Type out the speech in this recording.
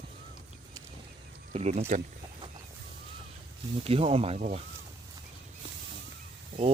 เป็นลุ้นน้ำกัน เมื่อกี้เขาเอาหมายป่าวะ โอ้